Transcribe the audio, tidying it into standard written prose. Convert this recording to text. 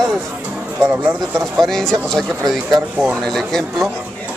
Para hablar de transparencia, pues hay que predicar con el ejemplo.